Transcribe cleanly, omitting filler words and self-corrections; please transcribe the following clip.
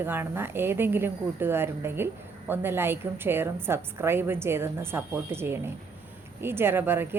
കാണുന്ന ഏതെങ്കിലും കൂട്ടുകാരുണ്ടെങ്കിൽ ഒന്ന് ലൈക്കും ഷെയറും സബ്സ്ക്രൈബും ചെയ്തൊന്ന് സപ്പോർട്ട് ചെയ്യണേ. ഈ ജറബറയ്ക്ക്